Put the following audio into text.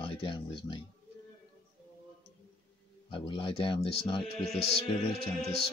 Lie down with me. I will lie down this night with the spirit and the